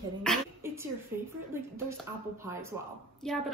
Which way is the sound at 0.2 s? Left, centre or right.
Centre.